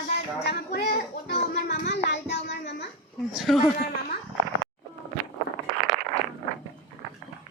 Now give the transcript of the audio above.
জামা পরে ওটাও আমার মামা, লালটাও আমার মামা, আমার মামা।